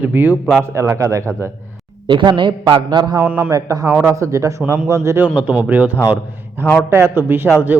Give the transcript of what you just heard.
View plus এলাকা দেখা যায়। এখানে পাগনার হাওর নামে একটা হাওর আছে, যেটা সুনামগঞ্জেরই অন্যতম বৃহৎ হাওর। হাওরটা এত বিশাল যে